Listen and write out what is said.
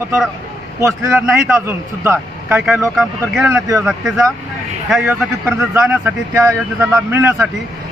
तर पोचलेल्या नाहीत अजूनसुद्धा, काही काही लोकांपत्र गेल्या नाहीत योजना, त्याचा ह्या योजना तिथपर्यंत जाण्यासाठी, त्या योजनेचा लाभ मिळण्यासाठी.